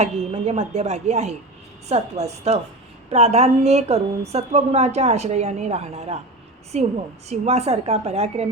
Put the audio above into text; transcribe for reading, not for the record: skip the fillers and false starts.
म्हणजे मध्यभागी आहे. सत्वस्थ, प्राधान्ये करून सत्वगुणाच्या आश्रयाने राहणारा. सिंह, सिंहासारखा पराक्रमी.